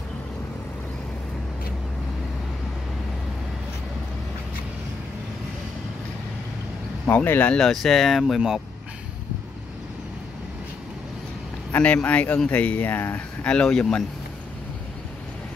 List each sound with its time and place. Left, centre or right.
7.1 s speech: left
7.5 s speech: centre
11.8 s speech: left
13.5 s speech: centre